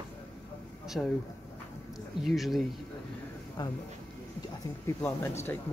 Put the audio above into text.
So usually, I think people are meant to take